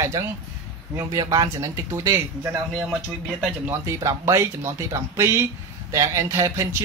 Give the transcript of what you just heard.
អញ្ចឹងខ្ញុំវាបានចំណេញតិចតួចទេអញ្ចឹងអ្នកនរមកជួយបៀទៅចំនួនទី8ចំនួនទី7ទាំង Enter Pension។